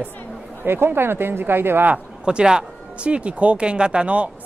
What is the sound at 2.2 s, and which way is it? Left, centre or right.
Speech, centre.